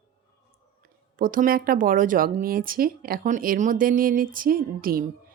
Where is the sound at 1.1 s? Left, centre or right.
Right.